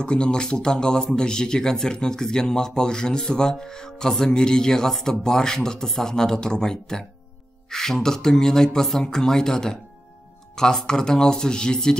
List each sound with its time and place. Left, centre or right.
0.0 s speech: left